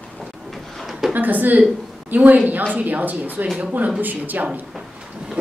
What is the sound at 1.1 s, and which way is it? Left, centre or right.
A woman's voice, right.